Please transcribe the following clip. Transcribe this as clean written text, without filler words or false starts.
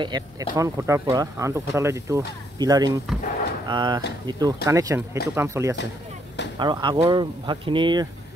এখন খুঁটাৰ পৰা আনটো খুঁটালৈ যিটো পিলাৰিং, যিটো কানেকশ্যন, সেইটো কাম চলি আছে। আৰু আগৰ ভাগখিনিৰ।